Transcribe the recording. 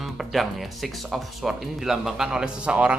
Pedang ya, Six of Swords. Ini dilambangkan oleh seseorang.